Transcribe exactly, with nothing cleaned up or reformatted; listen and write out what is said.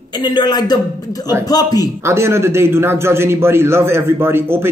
And then they're like the, the a Right. puppy. At the end of the day, do not judge anybody. Love everybody. Open.